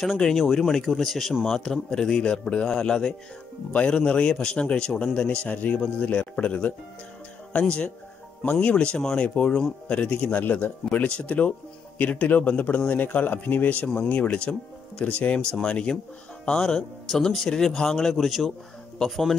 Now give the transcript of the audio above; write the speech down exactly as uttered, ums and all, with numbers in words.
ഭക്ഷണം കഴിഞ്ഞ് ഒരു മണിക്കൂറിന് ശേഷം മാത്രം രതിയിൽ ഏർപ്പെടുക. അല്ലാതെ വയറ് നിറയെ ഭക്ഷണം കഴിച്ച ഉടൻ തന്നെ ശാരീരിക ബന്ധത്തിൽ ഏർപ്പെടരുത്. അഞ്ച്, മങ്ങിയ വെളിച്ചമാണ് എപ്പോഴും രതിക്ക് നല്ലത്. വെളിച്ചത്തിലോ ഇരുട്ടിലോ ബന്ധപ്പെടുന്നതിനേക്കാൾ അഭിനിവേശം മങ്ങിയ വെളിച്ചം തീർച്ചയായും സമ്മാനിക്കും. ആറ്, സ്വന്തം ശരീരഭാഗങ്ങളെക്കുറിച്ചോ പെർഫോമൻസ്.